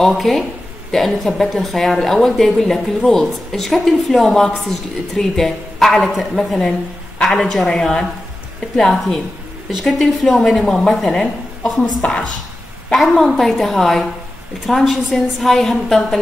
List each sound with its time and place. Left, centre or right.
0.0 s a woman's voice: centre
11.6 s a woman's voice: left
12.9 s a woman's voice: centre